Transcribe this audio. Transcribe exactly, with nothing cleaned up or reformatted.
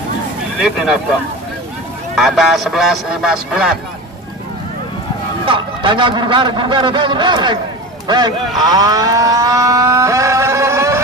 Ada sebelas lima sembilan. Tanya Gurgar, Gurgar, Gurgar. Baik. Ah.